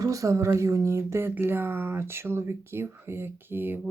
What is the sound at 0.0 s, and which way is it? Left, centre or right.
Speech, right.